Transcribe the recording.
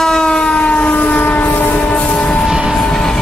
(no speech)